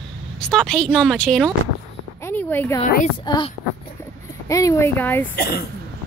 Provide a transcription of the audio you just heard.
Stop hating on my channel. Anyway, guys.